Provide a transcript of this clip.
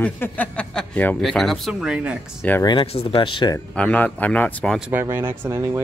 Yeah, picking up some Rain-X. Yeah, Rain-X is the best shit. I'm not sponsored by Rain-X in any way.